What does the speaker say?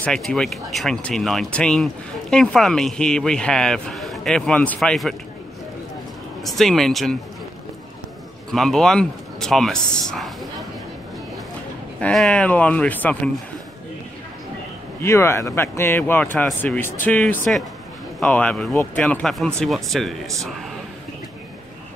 Safety Week 2019. In front of me here we have everyone's favourite steam engine, number one, Thomas. And along with something Euro at the back there, Waratah Series 2 set. I'll have a walk down the platform and see what set it is.